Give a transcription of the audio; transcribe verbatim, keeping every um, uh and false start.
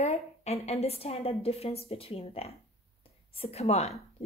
And understand the difference between them. So come on.